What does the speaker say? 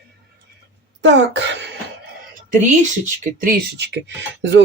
Так, трішечки, трішечки.